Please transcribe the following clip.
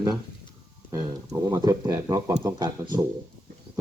นะ ผมก็มาทดแทนเพราะความต้องการมันสูง